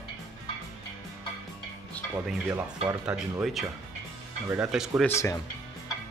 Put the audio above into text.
Vocês podem ver lá fora, tá de noite, ó. Na verdade tá escurecendo.